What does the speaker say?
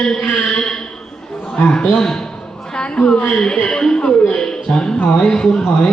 ชาร์จ อ่ะเตือน อยู่ห่างจากผู้ป่วย ฉันถอยคุณถอย